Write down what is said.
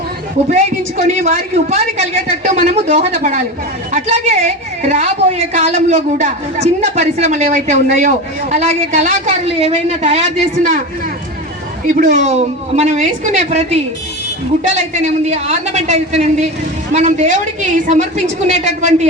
ఉపయోగించుకొని వారికి ఉపాధి కలిగేటట్టు మనము దోహదపడాలి. అట్లాగే రాబోయే కాలంలో కూడా చిన్న పరిశ్రమలు ఏవైతే ఉన్నాయో, అలాగే కళాకారులు ఏవైనా తయారు చేసిన ఇప్పుడు మనం వేసుకునే ప్రతి గుడ్డలు అయితేనేముంది, ఆర్నమెంట్ అయితేనేముంది, మనం దేవుడికి సమర్పించుకునేటటువంటి.